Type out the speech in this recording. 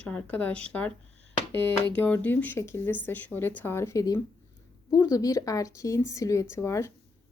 Arkadaşlar, gördüğüm şekilde size şöyle tarif edeyim. Burada bir erkeğin silüeti var.